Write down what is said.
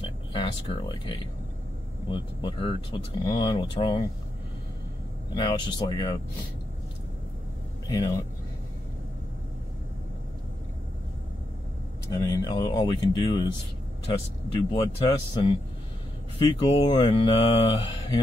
Ask her, like, hey, what hurts, what's going on, what's wrong? And now it's just like a, you know, I mean, all we can do is do blood tests and fecal and, you